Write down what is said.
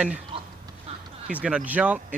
He's gonna jump.